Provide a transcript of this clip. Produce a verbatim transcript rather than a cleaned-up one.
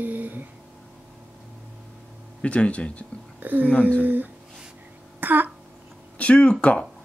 いいちゃんいいちゃんいいちゃん。何それ。か。中華。